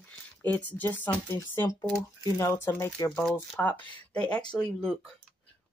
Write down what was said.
It's just something simple, you know, to make your bows pop. They actually look